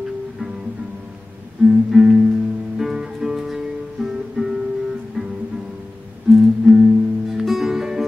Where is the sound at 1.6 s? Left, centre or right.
Centre.